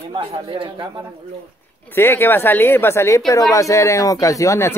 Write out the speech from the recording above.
¿Va a salir en cámara? Sí, que va a salir, pero va a ser en ocasiones.